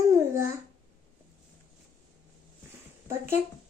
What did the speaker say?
Bakın.